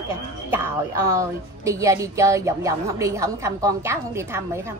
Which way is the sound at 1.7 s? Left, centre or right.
Centre.